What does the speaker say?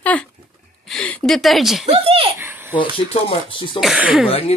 Detergent. Look it! Well, she stole my story, but I can give